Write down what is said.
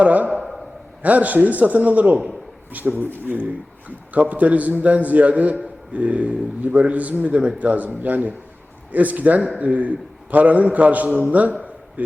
Para her şeyi satın alır oldu. İşte bu kapitalizmden ziyade liberalizm mi demek lazım? Yani eskiden paranın karşılığında